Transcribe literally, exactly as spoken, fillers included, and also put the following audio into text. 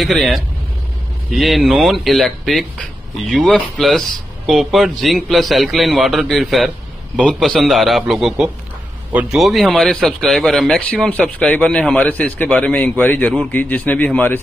देख रहे हैं ये non electric U F plus copper zinc plus alkaline water purifier बहुत पसंद आ रहा है आप लोगों को। और जो भी हमारे सब्सक्राइबर है, मैक्सिमम सब्सक्राइबर ने हमारे से इसके बारे में इंक्वायरी जरूर की, जिसने भी हमारे।